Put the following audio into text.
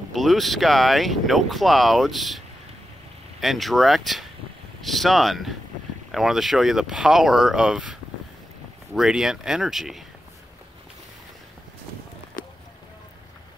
Blue sky, no clouds, and direct sun. I wanted to show you the power of radiant energy.